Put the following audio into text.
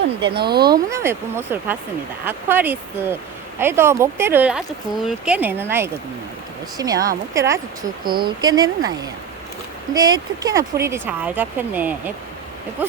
근데 너무너무 예쁜 모습을 봤습니다. 아쿠아리스 아이도 목대를 아주 굵게 내는 아이거든요. 이렇게 보시면 목대를 아주 굵게 내는 아이예요. 근데 특히나 프릴이 잘 잡혔네. 예쁘.